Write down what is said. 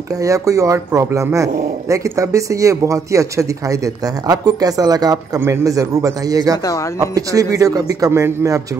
है या कोई और प्रॉब्लम है, लेकिन तभी से ये बहुत ही अच्छा दिखाई देता है। आपको कैसा लगा आप कमेंट में ज़रूर बताइएगा और पिछली वीडियो का भी कमेंट में आप जरूर।